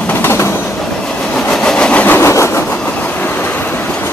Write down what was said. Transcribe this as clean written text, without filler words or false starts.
(no speech)